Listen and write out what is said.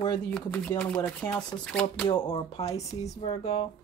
Worthy, you could be dealing with a Cancer, Scorpio, or a Pisces, Virgo.